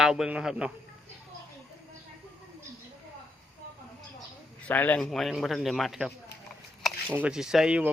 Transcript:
าวเบิ่งเนาะครับเนาะ สายแรงหัวยังบ่ทันได้มัดครับ ผมก็สิใส่อยู่